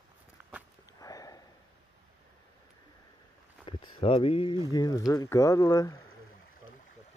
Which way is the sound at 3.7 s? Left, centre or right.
Centre.